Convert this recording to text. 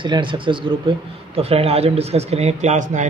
Excellent success group. तो friend आज हम डिस्कस करेंगे क्लास 9।